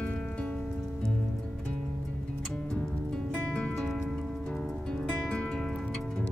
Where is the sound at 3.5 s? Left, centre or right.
Centre.